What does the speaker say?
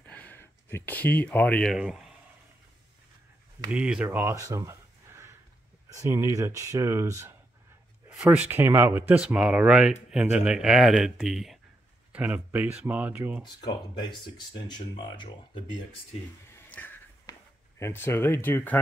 The Kii Audio. These are awesome. I've seen these at shows. First came out with this model, right? And then they added the kind of bass module. It's called the bass extension module, the BXT. And so they do